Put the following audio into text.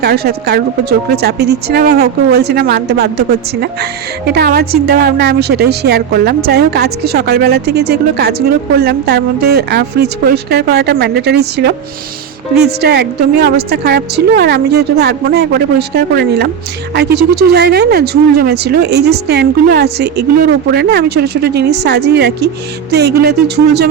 কারোর সাথে কারোর উপর জোর করে চাপিয়ে দিচ্ছি না বা কাউকে বলছি না, মানতে বাধ্য করছি না। এটা আমার চিন্তা ভাবনা, আমি সেটাই শেয়ার করলাম। যাই হোক, আজকে সকালবেলা থেকে যেগুলো কাজগুলো করলাম তার মধ্যে ফ্রিজ পরিষ্কার করাটা ম্যান্ডেটারি ছিল। ফ্রিজটা একদমই অবস্থা খারাপ ছিল, আর আমি যেহেতু থাকবো না, একবারে পরিষ্কার করে নিলাম। আর কিছু কিছু জায়গায় না ঝুল জমেছিল, এই যে স্ট্যান্ডগুলো আছে এগুলোর ওপরে না আমি ছোটো ছোটো জিনিস সাজিয়ে রাখি, তো এগুলোতে ঝুল জমে।